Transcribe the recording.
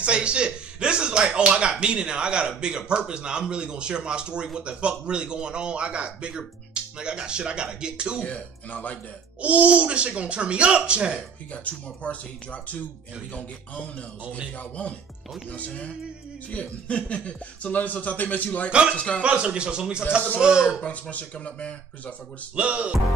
Say shit. This is like, oh, I got meaning now. I got a bigger purpose now. I'm really gonna share my story. What the fuck really going on? I got bigger, like I got shit I gotta get to. Yeah, and I like that. Ooh, this shit gonna turn me up, chat. Yeah, he got two more parts that he dropped too, and we gonna get on those if y'all want it. Oh, you know what I'm saying? So yeah. So let us know what y'all think. Make sure you like, subscribe. Follow us, get some links on top below. Bunch more shit coming up, man. Please don't fuck with us. Love.